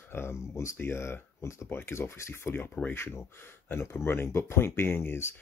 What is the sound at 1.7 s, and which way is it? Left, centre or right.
Speech, left.